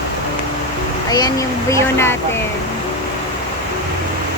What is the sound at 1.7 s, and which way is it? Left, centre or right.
Speech, centre.